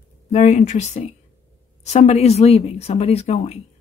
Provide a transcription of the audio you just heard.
Very interesting. Somebody is leaving. Somebody's going.